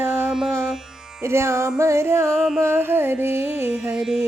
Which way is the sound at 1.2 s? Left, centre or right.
Right.